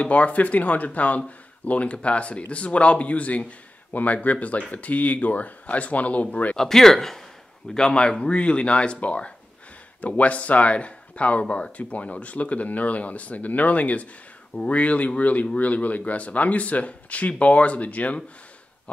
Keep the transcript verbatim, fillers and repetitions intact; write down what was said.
Bar, fifteen hundred pound loading capacity. This is what I'll be using when my grip is like fatigued or I just want a little break. Up here, we got my really nice bar, the Westside Power Bar two point oh. Just look at the knurling on this thing. The knurling is really, really, really, really aggressive. I'm used to cheap bars at the gym.